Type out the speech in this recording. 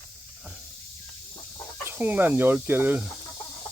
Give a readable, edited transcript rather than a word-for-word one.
총란 10개를.